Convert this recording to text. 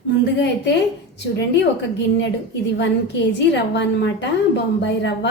ముందుగా అయితే చూడండి, ఒక గిన్నెడు, ఇది 1 kg రవ్వ అన్నమాట, బొంబాయి రవ్వ.